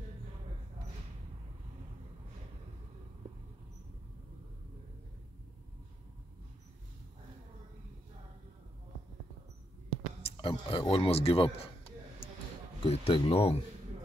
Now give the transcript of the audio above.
I almost give up because it take long.